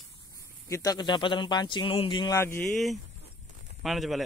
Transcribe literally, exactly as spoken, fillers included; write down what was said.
Kita kedapatan pancing nungging lagi. Mana coba lihat.